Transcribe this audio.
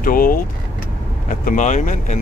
Stalled at the moment, and